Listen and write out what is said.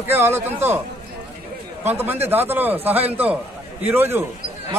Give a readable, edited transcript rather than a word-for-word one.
ఒకే ఆలోచనతో కొంతమంది దాతల సహాయంతో ఈరోజు.